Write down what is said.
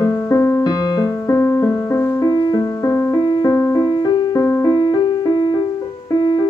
(no speech)